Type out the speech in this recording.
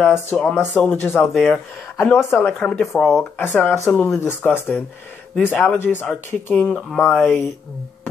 To all my soldiers out there. I know I sound like Kermit the Frog. I sound absolutely disgusting. These allergies are kicking my